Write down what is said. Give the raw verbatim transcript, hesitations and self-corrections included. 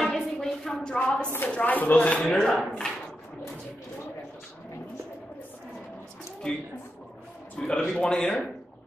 Izzy, will you come draw? This is a drawing. For those that enter, do, you, do other people want to enter?